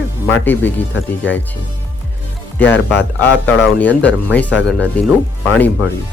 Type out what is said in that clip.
માટી ભેગી થતી જાય છે. ત્યારબાદ આ તળાવની અંદર મહીસાગર નદીનું પાણી ભળ્યું.